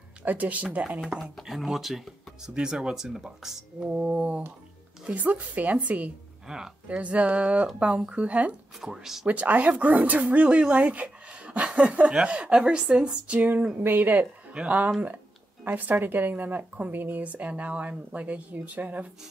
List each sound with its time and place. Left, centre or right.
0.2 s speech: right
1.3 s speech: centre
2.5 s speech: centre
3.8 s speech: right
6.4 s speech: centre
7.0 s speech: right
8.8 s speech: centre
9.3 s speech: right
13.4 s speech: right
14.5 s speech: right
17.2 s speech: right